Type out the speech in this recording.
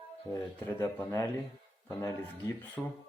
3D-панелі, панелі з гіпсу.